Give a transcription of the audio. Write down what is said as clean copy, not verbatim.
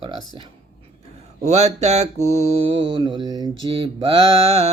করা আছে। ওয়াতাকুনুল জিবালু।